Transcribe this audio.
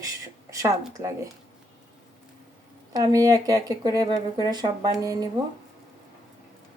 স্বাদ লাগে। তা আমি একে একে করে এভাবে করে সব বানিয়ে নিব।